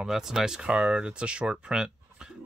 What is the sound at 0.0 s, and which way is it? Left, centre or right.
Speech, centre.